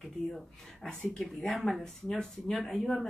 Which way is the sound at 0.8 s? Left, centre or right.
Centre.